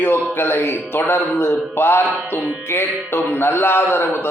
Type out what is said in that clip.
வீடியோக்களை தொடர்ந்து பார்த்தும் கேட்டும் நல்லாதரவு.